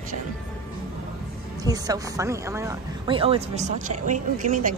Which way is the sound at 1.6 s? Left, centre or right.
Centre.